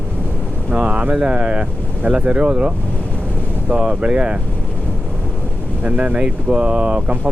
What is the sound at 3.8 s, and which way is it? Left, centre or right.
Speech, right.